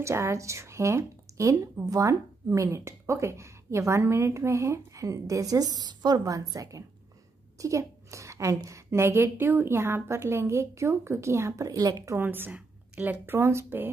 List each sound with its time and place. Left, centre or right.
0.0 s speech: right
6.4 s a woman's voice: right
12.2 s a woman's voice: right